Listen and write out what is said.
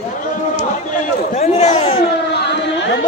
215.